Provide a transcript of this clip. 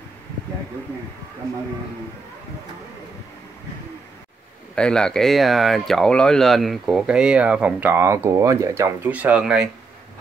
Chờ chút nha, cảm ơn. Đây là cái chỗ lối lên của cái phòng trọ của vợ chồng chú Sơn đây.